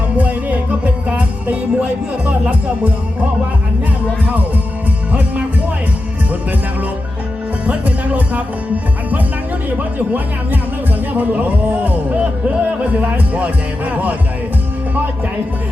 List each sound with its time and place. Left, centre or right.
0.2 s music: right
4.3 s speech: right
7.6 s speech: right
9.7 s speech: right